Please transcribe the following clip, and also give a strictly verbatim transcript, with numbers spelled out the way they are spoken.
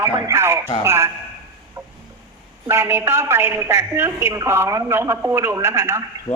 ของคนเขา ครับ ค่ะ แบบนี้ต่อไปนี่ก็คือเป็นของหลวงพ่อปู่ดุมนะคะเนาะ หล